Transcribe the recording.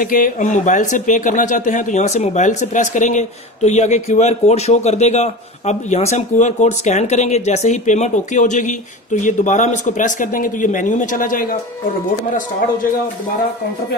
कि हम मोबाइल से पे करना चाहते हैं तो यहाँ से मोबाइल से प्रेस करेंगे तो ये आगे QR code show कर देगा। अब यहाँ से हम QR code scan करेंगे, जैसे ही पेमेंट ओके हो जाएगी तो ये दोबारा हम इसको प्रेस कर देंगे तो ये मेन्यू में चला जाएगा और रोबोट हमारा स्टार्ट हो जाएगा और दोबारा काउंटर पे।